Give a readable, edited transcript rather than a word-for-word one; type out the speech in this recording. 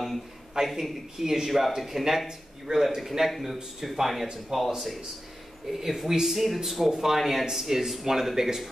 I think the key is you really have to connect MOOCs to finance and policies. If we see that school finance is one of the biggest